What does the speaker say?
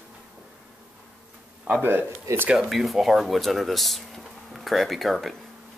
I bet it's got beautiful hardwoods under this crappy carpet.